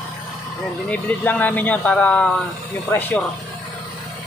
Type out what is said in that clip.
Yun, binibleed lang namin yon para yung pressure.